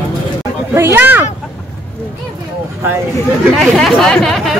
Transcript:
भैया।